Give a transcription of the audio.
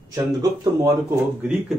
चंद्रगुप्त मौर्य को ग्रीक